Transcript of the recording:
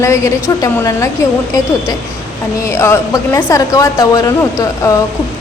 वगैरे छोट्या मुलांना घेऊन येत होते आणि बघण्यासारखं वातावरण होतं खूप.